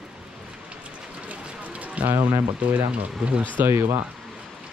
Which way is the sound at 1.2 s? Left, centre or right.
Right.